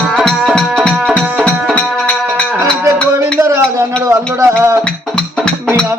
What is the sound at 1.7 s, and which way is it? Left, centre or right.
Music, centre.